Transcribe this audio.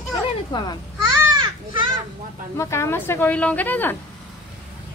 কেলে নোখোৱা মাম? মই কাম আছে, কৰি লওঁগে দেই জান।